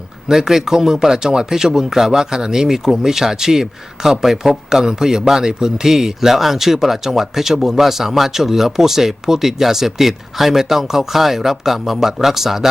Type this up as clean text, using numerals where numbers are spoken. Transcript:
นายกฤษคงเมืองปลัดจังหวัดเพชรบูรณ์กล่าวว่าขณะนี้มีกลุ่มมิจฉาชีพเข้าไปพบกำนันผู้ใหญ่บ้านในพื้นที่ แล้วอ้างชื่อปลัดจังหวัดเพชรบูรณ์ว่าสามารถช่วยเหลือผู้เสพผู้ติดยาเสพติดให้ไม่ต้องเข้าค่ายรับการบำบัดรักษาได้